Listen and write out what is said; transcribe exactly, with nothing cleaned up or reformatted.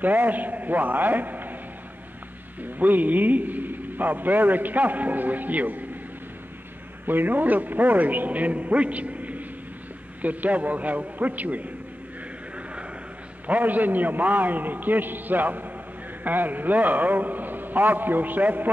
That's why we are very careful with you. We know the poison in which the devil have put you in. Poison your mind against self and love of yourself.